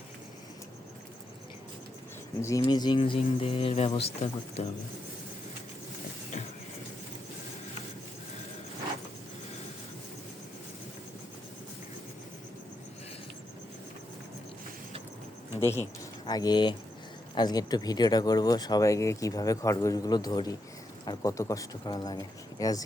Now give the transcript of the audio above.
Jimmy জিং জিংদের ব্যবস্থা করতে হবে একটা। দেখি আগে আজকে একটু ভিডিওটা করব, সবাইকে কিভাবে খরগোশগুলো ধরি আর কত কষ্ট করা লাগে। এরা।